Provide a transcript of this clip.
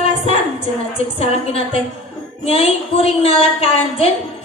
Alasan cenah cek salakina teh, "Nyai, kuring nalak ka anjeun.